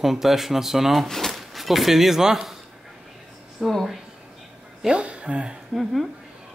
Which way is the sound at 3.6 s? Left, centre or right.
Centre.